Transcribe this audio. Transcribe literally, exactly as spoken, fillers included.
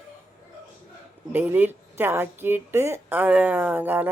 Delete ആക്കിയിട്ട്.